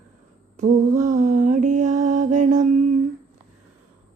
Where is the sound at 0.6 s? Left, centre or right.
Right.